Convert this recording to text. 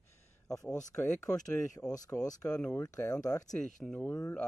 Auf Oscar Echo Strich Oscar Oscar 083 0.